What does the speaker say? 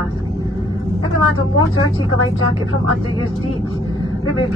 If you land on water, take a life jacket from under your seat. Remove